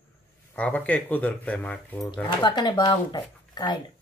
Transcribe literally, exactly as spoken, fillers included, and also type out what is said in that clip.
ఆ పక్కే ఎక్కువ దొరుకుతాయి మాకు. ఆ పక్కనే బాగుంటాయి కాయలు.